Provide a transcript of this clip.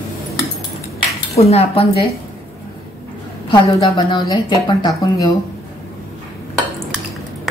पुन्हा आपण जे फालुदा बनवले ते पण टाकून घेऊ.